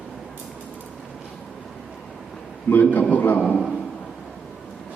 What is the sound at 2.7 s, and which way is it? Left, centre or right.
Speech, left.